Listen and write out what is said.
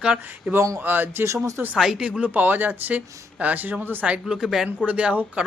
এবং যে সমস্ত সাইটে এগুলো পাওয়া যাচ্ছে সে সমস্ত সাইটগুলোকে ব্যান করে দেওয়া হোক। কারণ।